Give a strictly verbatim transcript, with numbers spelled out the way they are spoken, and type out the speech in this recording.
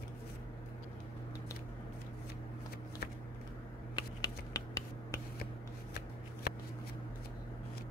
(no speech)